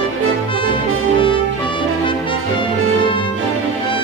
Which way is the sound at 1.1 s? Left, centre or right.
Centre.